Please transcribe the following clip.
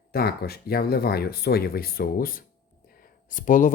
Також я вливаю соєвий соус з половиною.